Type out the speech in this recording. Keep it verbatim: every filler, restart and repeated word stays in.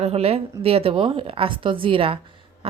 হলে দিয়ে দেবো আস্ত জিরা।